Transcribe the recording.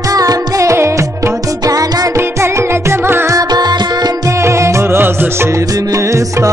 مقام دی، او د جانان دیدن له زما باران دی. مه راځه شیرینې.